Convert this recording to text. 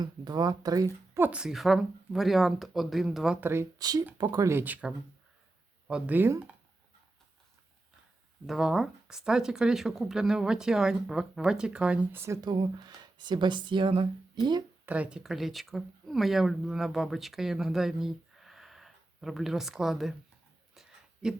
2, 3. По цифрам варіант 1, 2, 3. Чи по колечкам. 1, 2. Кстати, колечко куплене в Ватикані святого Себастьяна. І третє колечко. Моя улюблена бабочка, я іноді в ній роблю розклади. І